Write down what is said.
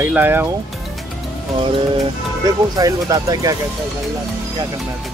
साहिल आया हूँ और देखो साहिल बताता है क्या कहता है। साहिल क्या करना है?